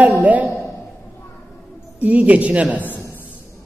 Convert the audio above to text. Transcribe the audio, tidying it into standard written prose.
İyi geçinemezsiniz.